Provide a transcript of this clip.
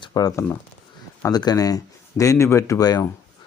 ఇష్టపడుతున్నాం. అందుకనే దేన్ని బట్టి భయం?